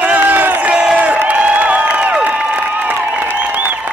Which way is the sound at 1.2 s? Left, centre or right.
Right.